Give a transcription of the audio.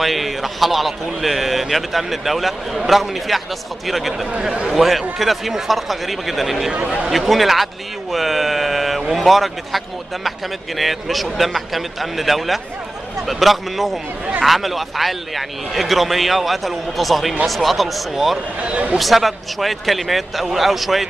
يرحلوا على طول لنيابه امن الدولة، برغم ان في احداث خطيرة جدا وكده. في مفارقه غريبة جدا ان يكون العدلي ومبارك بيتحاكموا قدام محكمة جنايات مش قدام محكمة امن دولة، برغم انهم عملوا أفعال يعني اجراميه وقتلوا متظاهرين مصر وقتلوا الثوار، وبسبب شوية كلمات أو شوية.